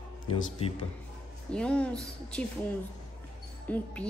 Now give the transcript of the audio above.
E uns pipa. E uns, tipo, um.